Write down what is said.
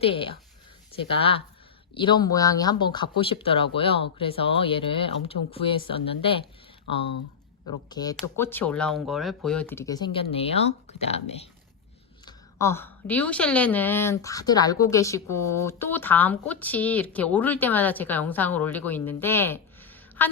예요. 제가 이런 모양이 한번 갖고 싶더라고요. 그래서 얘를 엄청 구했었는데 이렇게 또 꽃이 올라온 걸 보여드리게 생겼네요. 그 다음에 리우셸레는 다들 알고 계시고 또 다음 꽃이 이렇게 오를 때마다 제가 영상을 올리고 있는데.